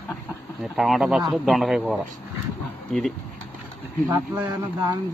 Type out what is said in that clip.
టమాటా పచ్చడి, దొండకాయ కూర ఇది. బట్టలు ఏమైనా దానం.